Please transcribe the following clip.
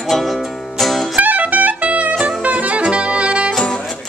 Woman.